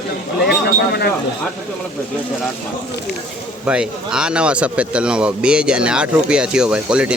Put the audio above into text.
ભાઈ, આ નવા સફેદ તલનો ભાવ 2008 રૂપિયા થયો ભાઈ. ક્વોલિટી.